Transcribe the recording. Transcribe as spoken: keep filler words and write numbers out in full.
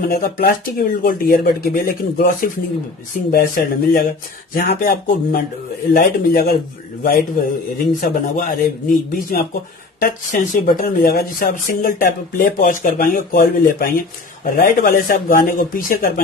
मिलेगा plastic build quality earbud के भी, लेकिन glossy finishing back side में मिल जाएगा, जहां पे आपको लाइट मिल जाएगा, व्हाइट रिंग सा बना हुआ। अरे बीच में आपको touch sensitive button मिल जाएगा, जिसे आप single tap play pause कर पाएंगे, कॉल भी ले पाएंगे। और राइट वाले से आप गाने को पीछे कर पाएंगे।